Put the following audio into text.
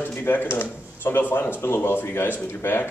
To be back in the Sun Belt Final. It's been a little while for you guys, but you're back.